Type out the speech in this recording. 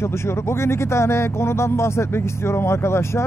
Çalışıyorum. Bugün iki tane konudan bahsetmek istiyorum arkadaşlar.